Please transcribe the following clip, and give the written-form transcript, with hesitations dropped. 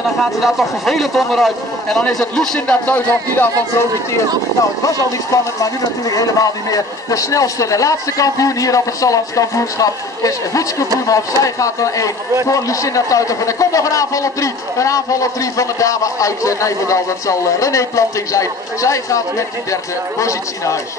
Dan gaat ze daar toch vervelend onderuit. En dan is het Lucinda Tuithof die daarvan profiteert. Nou, het was al niet spannend, maar nu natuurlijk helemaal niet meer. De snelste, de laatste kampioen hier op het Sallands kampioenschap is Wietske Bloemhof. Zij gaat dan 1 voor Lucinda Tuithof. En er komt nog een aanval op 3. Een aanval op 3 van de dame uit Nijverdal. Dat zal René Planting zijn. Zij gaat met die derde positie naar huis.